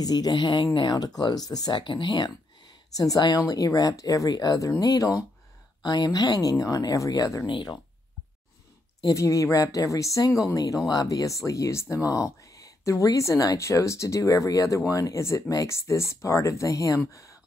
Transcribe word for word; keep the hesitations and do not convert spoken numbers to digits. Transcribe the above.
Easy to hang now to close the second hem. Since I only E-wrapped every other needle, I am hanging on every other needle. If you E-wrapped every single needle, obviously use them all. The reason I chose to do every other one is it makes this part of the hem